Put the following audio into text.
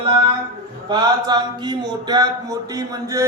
पाच अंकी मोठ्यात मोठी म्हणजे.